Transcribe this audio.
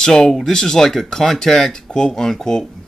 So this is like a contact, quote unquote,